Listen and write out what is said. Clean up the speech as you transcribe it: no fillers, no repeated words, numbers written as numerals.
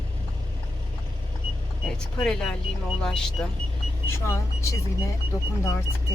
Evet, paralelliğime ulaştım. Şu an çizgime dokundu artık.